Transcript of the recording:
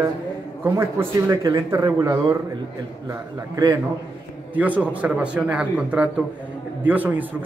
¿Cómo es posible que el ente regulador, la CRE, ¿no?, dio sus observaciones al contrato, dio sus instrucciones?